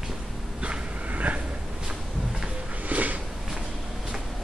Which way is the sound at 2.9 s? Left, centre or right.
Right.